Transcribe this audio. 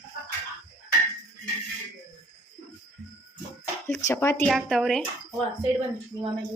ಇಲ್ಲಿ ಚಪಾತಿ ಹಾಕ್ತವ್ರೆ. ಸೈಡ್ ಬನ್ನಿ ನೀವು ಆಮೇಲೆ.